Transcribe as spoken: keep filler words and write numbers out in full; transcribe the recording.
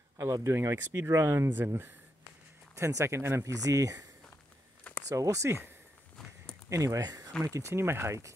I love doing like speed runs and ten second N M P Z. So we'll see. Anyway, I'm gonna continue my hike.